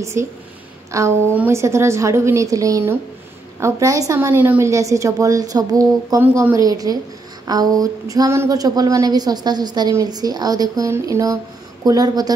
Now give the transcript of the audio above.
ଆଉ ମୁଇଁ ସେଥର ଝାଡ଼ୁ ବି ନେଇଥିଲି ଇନୁ। ଆଉ ପ୍ରାୟ ସାମାନ ଇନ ମିଲିଯାଏସି, ଚପଲ ସବୁ କମ୍ କମ୍ ରେଟ୍ରେ। ଆଉ ଛୁଆମାନଙ୍କର ଚପଲ ମାନେ ବି ଶସ୍ତା ଶସ୍ତାରେ ମିଲସି। ଆଉ ଦେଖୁନ୍, ଇନ କୁଲର ପତର।